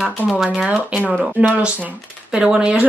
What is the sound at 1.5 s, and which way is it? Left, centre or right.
A woman's voice, centre.